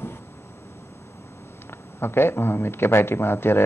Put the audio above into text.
Okay, mid cap આઈટીમાં અત્યારે.